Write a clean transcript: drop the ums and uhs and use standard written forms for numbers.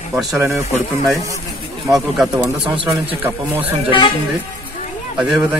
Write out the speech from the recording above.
వర్షాలు అనేవి పడుతున్నాయి. మాకు గత 100 సంవత్సరాల నుంచి కప్ప మోసం జరుగుతుంది. అదేవిధంగా.